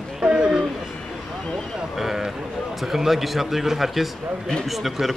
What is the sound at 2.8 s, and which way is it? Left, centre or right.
A man's voice, centre.